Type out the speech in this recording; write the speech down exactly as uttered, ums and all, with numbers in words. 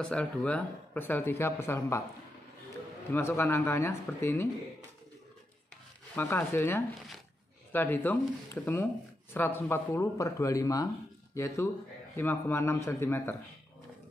Plus L dua plus L tiga plus L empat. Dimasukkan angkanya seperti ini, maka hasilnya setelah dihitung ketemu seratus empat puluh per dua puluh lima, yaitu lima koma enam sentimeter.